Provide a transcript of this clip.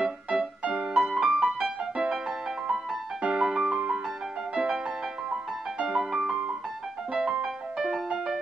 (no speech)